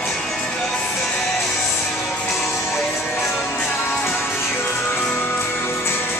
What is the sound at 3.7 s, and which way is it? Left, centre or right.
Music, left.